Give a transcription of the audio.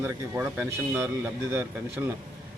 అందరికీ కూడా పెన్షన్దారులు, లబ్ధిదారు పెన్షన్లు.